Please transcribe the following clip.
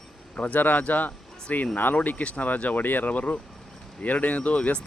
ಪ್ರಜರಾಜ ಶ್ರೀ ನಾಲ್ವಡಿ ಕೃಷ್ಣರಾಜ ಒಡೆಯರವರು, ಎರಡನೇದು.